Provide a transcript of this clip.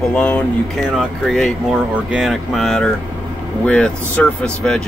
Alone, you cannot create more organic matter with surface vegetation.